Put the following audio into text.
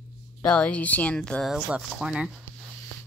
Dollars you see in the left corner.